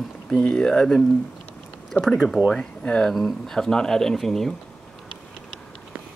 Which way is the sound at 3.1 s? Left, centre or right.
Centre.